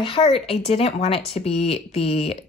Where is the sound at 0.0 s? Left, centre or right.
Left.